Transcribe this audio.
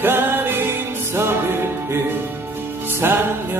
가는 서글픈.